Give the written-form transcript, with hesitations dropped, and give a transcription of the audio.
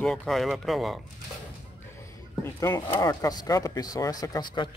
Colocar ela para lá. Então a cascata, pessoal, essa cascata.